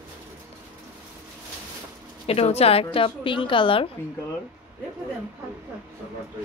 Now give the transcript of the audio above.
এটা হচ্ছে আরেকটা pink colour. Pink colour.